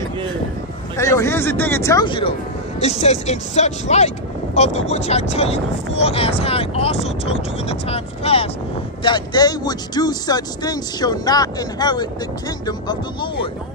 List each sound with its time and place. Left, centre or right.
0.9 s speech: centre